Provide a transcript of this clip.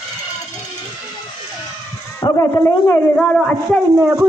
ဟုတ်ကဲ့ ကလေးငယ်တွေကတော့ အကြိတ်နဲ့ အခု